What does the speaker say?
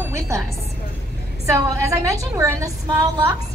With us. So as I mentioned, we're in the small locks.